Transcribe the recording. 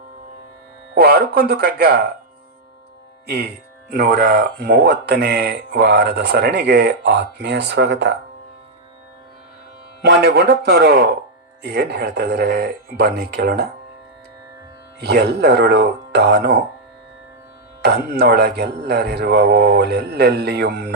ವಾರಕ್ಕೊಂದು ಕಗ್ಗ ಈ 130ನೇ ವಾರದ ಸರಣಿಗೆ ಆತ್ಮೀಯ ಸ್ವಾಗತ. ಮಾನ್ಯ ಗುಂಡಪ್ಪನವರು ಏನು ಹೇಳ್ತಾ ಇದ್ದಾರೆ, ಬನ್ನಿ ಕೇಳೋಣ. ಎಲ್ಲರುಳು ತಾನು ತನ್ನೊಳಗೆಲ್ಲರಿರುವವೋಲೆಲ್ಲೆಲ್ಲಿಯುಂ.